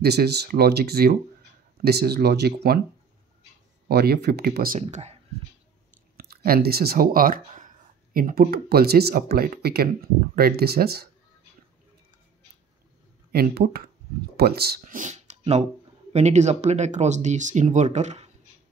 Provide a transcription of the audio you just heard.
This is logic 0, this is logic 1 और ये 50% का है। And this is how our input pulse is applied. We can write this as input pulse. Now when it is applied across this inverter,